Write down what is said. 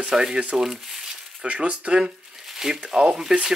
Der Seite hier so ein Verschluss drin, hebt auch ein bisschen.